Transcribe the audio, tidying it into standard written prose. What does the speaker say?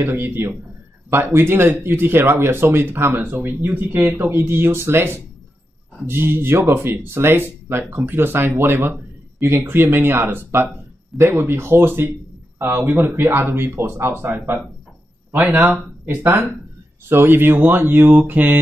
utk.edu. But within the UTK, right, we have so many departments. So we utk.edu slash geography slash like computer science, whatever. You can create many others, but that will be hosted. We're going to create other repos outside, but right now it's done. So if you want, you can.